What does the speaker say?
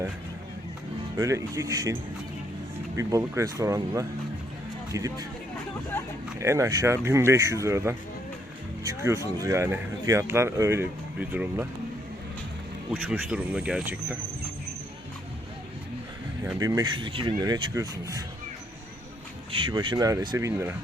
Böyle iki kişinin bir balık restoranına gidip en aşağı 1500 liradan çıkıyorsunuz yani. Fiyatlar öyle bir durumda. Uçmuş durumda gerçekten. Yani 1500-2000 liraya çıkıyorsunuz. Kişi başı neredeyse 1000 lira.